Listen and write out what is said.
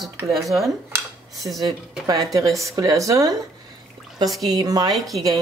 Zot kouler zonn, si zot pa interes kouler zonn, parski may ki gagn.